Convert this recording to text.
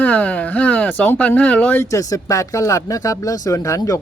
2,578 กะรัตนะครับ และส่วนฐานหยก